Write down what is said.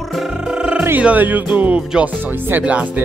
Aburrida de YouTube. Yo soy Seblas de